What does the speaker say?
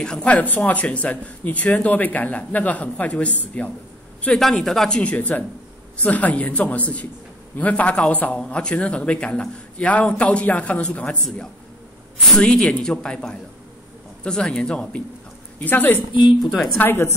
很快的冲到全身，你全身都会被感染，那个很快就会死掉的。所以当你得到菌血症是很严重的事情，你会发高烧，然后全身可能被感染，也要用高剂量的抗生素赶快治疗，迟一点你就拜拜了。这是很严重的病。以上所以一不对，差一个字。